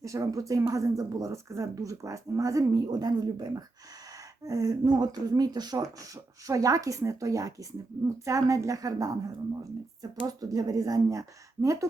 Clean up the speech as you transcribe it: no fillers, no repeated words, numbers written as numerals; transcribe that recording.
Я ще вам про цей магазин забула розказати, дуже класний магазин, мій один з любимих. Ну, от розумієте, що якісне, то якісне. Ну, це не для хардангеру ножниць, це просто для вирізання ниток.